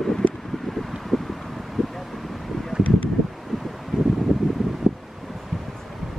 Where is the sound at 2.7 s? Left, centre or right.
Right.